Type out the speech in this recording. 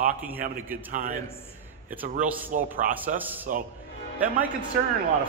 Talking, having a good time. Yes. It's a real slow process, so that might concern a lot of